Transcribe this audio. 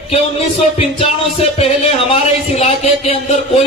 कि 1995 से पहले हमारे इस इलाके के अंदर कोई।